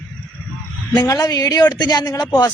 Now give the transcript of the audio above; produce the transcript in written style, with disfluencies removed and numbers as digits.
നിങ്ങളെ വീഡിയോ എടുത്ത് ഞാൻ നിങ്ങളെ പോസ്റ്റ്.